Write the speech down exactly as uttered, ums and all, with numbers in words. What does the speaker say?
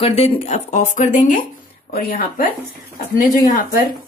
कर दे ऑफ कर देंगे। और यहाँ पर अपने जो यहाँ पर।